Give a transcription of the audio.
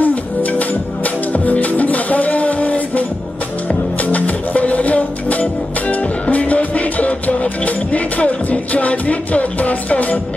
The matter rise for your we no need no judge, need no teacher, need no pastor.